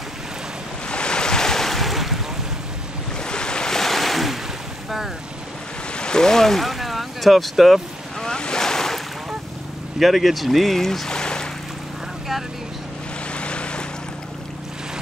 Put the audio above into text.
Burr. Go on. Oh no, I'm good. Tough stuff. Oh, I'm good. You got to get your knees. I don't got to do shit.